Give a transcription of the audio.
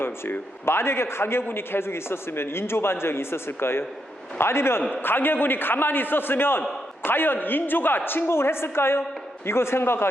만약에 광해군이 계속 있었으면 인조반정이 있었을까요? 아니면 광해군이 가만히 있었으면 과연 인조가 침공을 했을까요? 이거 생각하시오.